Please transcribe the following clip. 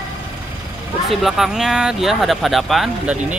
Kursi belakangnya dia hadap-hadapan, dan ini